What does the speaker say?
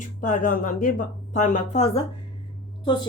Bardağından bir parmak fazla toz.